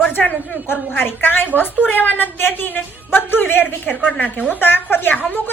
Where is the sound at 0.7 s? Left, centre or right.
Left.